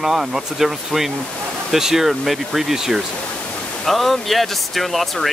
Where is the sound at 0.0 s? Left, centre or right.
Centre.